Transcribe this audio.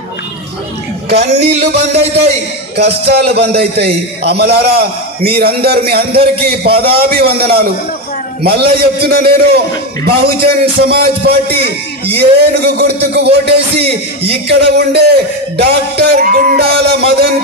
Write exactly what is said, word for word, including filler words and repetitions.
కన్నీళ్లు బంద్ అవుతాయి, కష్టాలు బంద్ అవుతాయి. అమలారా, మీరందరు మీ అందరికీ పాదాభివందనాలు. మళ్ళా చెప్తున్నా నేను, బహుజన్ సమాజ్ పార్టీ ఏనుగు గుర్తుకు ఓటేసి ఇక్కడ ఉండే డాక్టర్ గుండాల మదన్.